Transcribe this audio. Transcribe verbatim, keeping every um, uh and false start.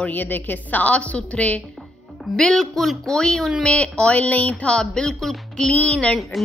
और ये देखें साफ़ सुथरे, बिल्कुल कोई उनमें ऑयल नहीं था, बिल्कुल क्लीन एंड।